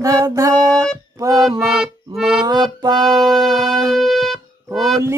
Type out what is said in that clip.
ध ध प म म पा। होली।